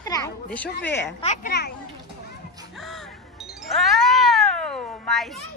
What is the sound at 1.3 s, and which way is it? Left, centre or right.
Speech, left.